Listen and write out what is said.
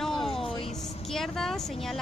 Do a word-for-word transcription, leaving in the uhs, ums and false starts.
Izquierda señala.